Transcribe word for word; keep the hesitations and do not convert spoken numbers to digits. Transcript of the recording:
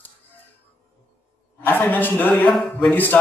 As I mentioned earlier, when you start